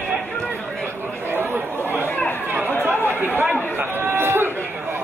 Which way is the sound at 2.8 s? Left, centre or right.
Right.